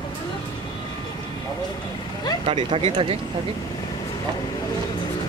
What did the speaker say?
Kari, thaki, thaki, thaki.